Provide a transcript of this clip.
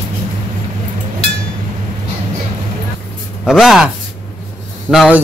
বাবা না।